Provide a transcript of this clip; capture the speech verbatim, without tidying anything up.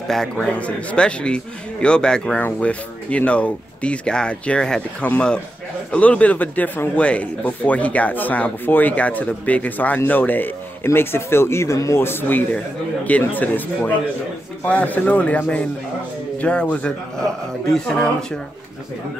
Backgrounds, and especially your background with, you know, these guys. Jared had to come up a little bit of a different way before he got signed, before he got to the big. And so I know that it makes it feel even more sweeter getting to this point. Oh, absolutely. I mean, Jared was a, a, a decent amateur.